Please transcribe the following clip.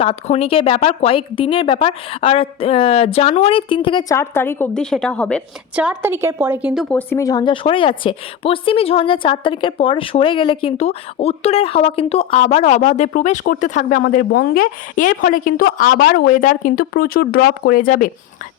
তাৎক্ষণিকের ব্যাপার, কয়েক দিনের ব্যাপার। আর জানুয়ারির 3 থেকে 4 তারিখ অবধি সেটা হবে। 4 তারিখের পরে কিন্তু পশ্চিমী ঝঞ্ঝা সরে যাচ্ছে। পশ্চিমী ঝঞ্ঝা 4 তারিখের পর সরে গেলে কিন্তু উত্তরের হাওয়া কিন্তু আবার অবাধে প্রবেশ করতে থাকবে আমাদের বঙ্গে। এর ফলে কিন্তু আবার ওয়েদার কিন্তু প্রচুর ড্রপ করে যাবে।